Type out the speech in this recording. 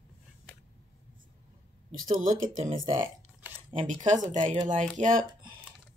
You still look at them as that. And because of that, you're like, yep,